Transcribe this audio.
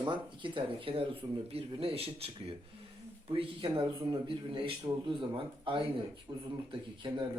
Zaman iki tane kenar uzunluğu birbirine eşit çıkıyor. Bu iki kenar uzunluğu birbirine eşit olduğu zaman aynı uzunluktaki kenarlar.